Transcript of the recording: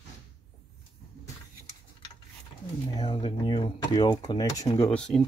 Now the old connection goes in.